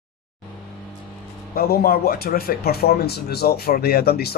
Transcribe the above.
Well, Omar, what a terrific performance and result for the Dundee.